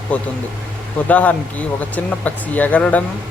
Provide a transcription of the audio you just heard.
పోతుంది. ఉదాహరణకి ఒక చిన్న పక్షి ఎగరడం.